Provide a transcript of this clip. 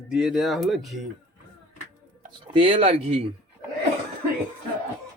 দিয়ে দেওয়া হলো ঘি। তেল আর ঘি।